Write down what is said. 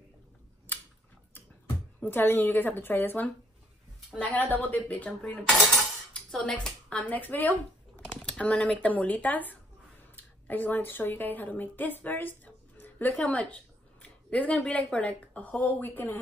I'm telling you, you guys have to try this one. I'm not gonna double dip, bitch. I'm putting it back. So next video, I'm gonna make the mulitas. I just wanted to show you guys how to make this first. Look how much. This is gonna be like for like a whole week and a half.